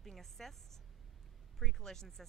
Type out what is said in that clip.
Assist, pre-collision system.